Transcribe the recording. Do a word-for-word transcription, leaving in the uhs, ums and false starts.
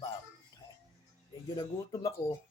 Medyo nagutom ako.